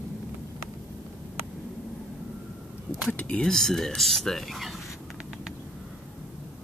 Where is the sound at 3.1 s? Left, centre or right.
Left.